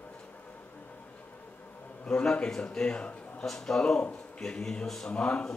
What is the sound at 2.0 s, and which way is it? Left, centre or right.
Speech, left.